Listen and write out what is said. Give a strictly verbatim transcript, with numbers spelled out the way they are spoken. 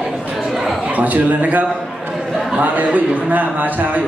ขอเชิญเลยนะครับ มาเร็วก็อยู่ข้างหน้ามาช้าก็อยู่